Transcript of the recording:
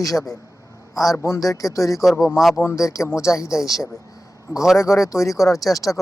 হিসেবে, আর বোনদেরকে তৈরি করব মা বোনদেরকে মুজাহিদা হিসেবে। ঘরে ঘরে তৈরি করার চেষ্টা।